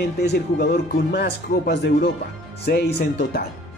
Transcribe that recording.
Es el jugador con más Copas de Europa, 6 en total.